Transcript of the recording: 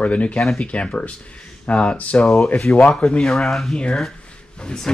For the new canopy campers. So if you walk with me around here, you can see.